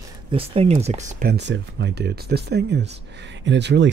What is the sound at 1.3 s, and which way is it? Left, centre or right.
Speech, right.